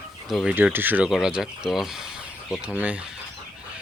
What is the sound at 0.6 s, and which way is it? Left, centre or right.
Speech, right.